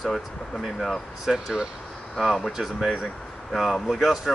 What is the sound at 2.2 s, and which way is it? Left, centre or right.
Speech, centre.